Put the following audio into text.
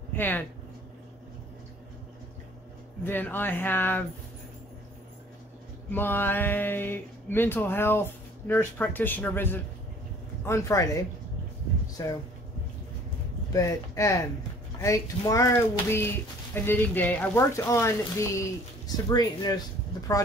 And then I have my mental health nurse practitioner visit on Friday. So, but I think tomorrow will be a knitting day. I worked on the Sabrina's, the project.